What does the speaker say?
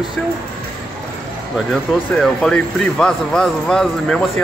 O seu. Não adiantou você. Eu falei, Pri, vaza, vaza, vaza. Mesmo assim.